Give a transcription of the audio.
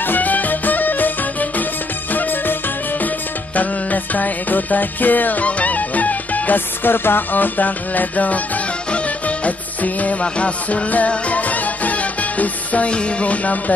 Τα λεφτά εγώ τα καίω, κασκορπάω όταν λεδώ. Έτσι έμαχα σου λέω, τη ζωή μου να.